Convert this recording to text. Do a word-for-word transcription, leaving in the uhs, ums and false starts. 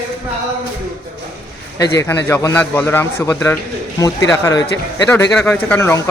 এই যে এখানে জগন্নাথ, বলরাম, সুভদ্রার মূর্তি রাখা রয়েছে। এটাও ঢেকে রাখা হয়েছে কারণ রং।